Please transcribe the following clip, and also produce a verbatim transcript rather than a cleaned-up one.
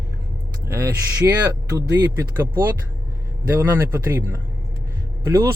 Е, Ще туди під капот, де вона не потрібна. Плюс.